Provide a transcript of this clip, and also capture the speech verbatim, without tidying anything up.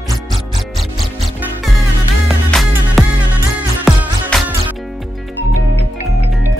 (no speech)